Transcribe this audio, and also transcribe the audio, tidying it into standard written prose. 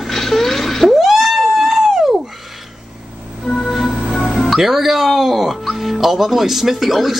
Woo! Here we go! Oh, by the way, Smithy only